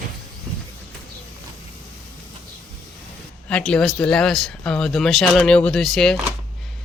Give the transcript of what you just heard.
આટલી વસ્તુ લાવે છે. આમાં બધું મસાલો ને એવું બધું છે.